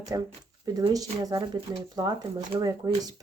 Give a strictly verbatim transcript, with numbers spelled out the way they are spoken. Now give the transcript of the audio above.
Підвищення заробітної плати, можливо, якоїсь.